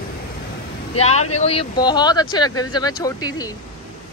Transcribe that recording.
यार मेरे को ये बहुत अच्छे लगते थे जब मैं छोटी थी।